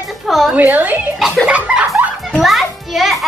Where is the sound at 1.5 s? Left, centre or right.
Centre.